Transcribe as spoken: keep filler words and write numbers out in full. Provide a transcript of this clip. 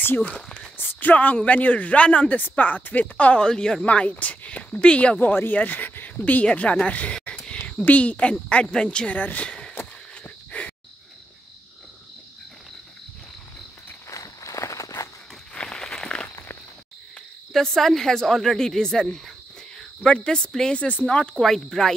You strong when you run on this path with all your might. Be a warrior, be a runner, be an adventurer. The sun has already risen, but this place is not quite bright.